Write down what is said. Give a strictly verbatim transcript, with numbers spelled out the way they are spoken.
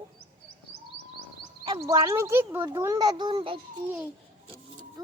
আমি জিতবো। দুন্দা দুন্দা কি?